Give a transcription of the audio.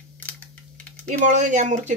ഈ മുളക് ഞാൻ മുറിച്ച്.